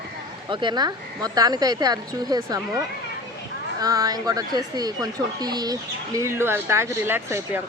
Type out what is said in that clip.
ఓకేనా? మొత్తానికైతే అది చూసేసాము. ఇంకోటి వచ్చేసి కొంచెం టీ నీళ్ళు అవి తాగి రిలాక్స్ అయిపోయాం.